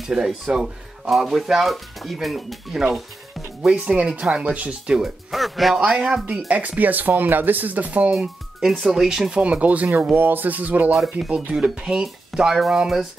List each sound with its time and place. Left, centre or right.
0.1 s speech: centre
3.6 s speech: centre
4.9 s speech: centre
6.5 s speech: right
8.1 s speech: centre
9.4 s speech: right
10.1 s speech: right
10.9 s speech: centre
11.2 s speech: centre